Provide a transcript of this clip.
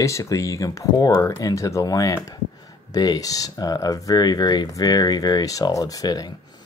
Basically, you can pour into the lamp base a very, very, very, very solid fitting.